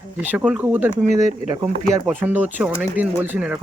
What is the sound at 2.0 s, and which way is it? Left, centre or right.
Speech, centre.